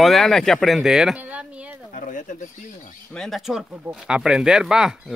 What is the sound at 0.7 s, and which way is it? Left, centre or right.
Speech, centre.